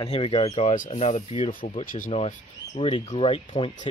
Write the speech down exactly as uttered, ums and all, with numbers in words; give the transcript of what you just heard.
And here we go, guys, another beautiful butcher's knife. Really great point tip.